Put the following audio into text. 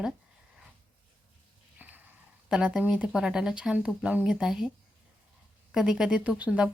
तर आता मी इथे पराठ्याला छान तूप लावून घेत आहे. कधी कधी तूपसुद्धा.